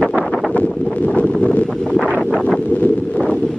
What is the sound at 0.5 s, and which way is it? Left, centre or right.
Wind noise, left.